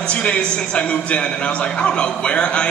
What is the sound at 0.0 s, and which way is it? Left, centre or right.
A man's voice, left.